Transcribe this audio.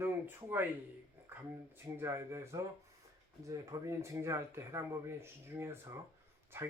등 초과이익 증자에 대해서 이제 법인이 증자할 때 해당 법인의 주중에서 자기